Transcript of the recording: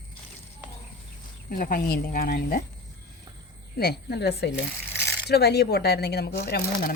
നല്ല ഭംഗിയില്ലേ കാണാനിത്, അല്ലേ? നല്ല രസമില്ലേ? ഇച്ചിരി വലിയ പോട്ടായിരുന്നെങ്കിൽ നമുക്ക് ഒരു മൂന്നെണ്ണം.